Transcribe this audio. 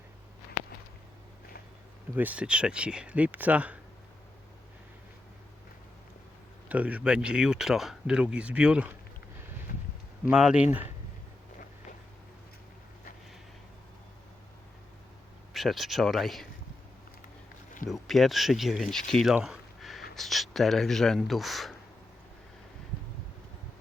23 lipca. To już będzie jutro drugi zbiór malin. Przedwczoraj był pierwszy, 9 kilo z 4 rzędów.